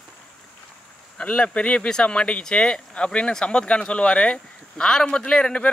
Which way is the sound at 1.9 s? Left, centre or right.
Left.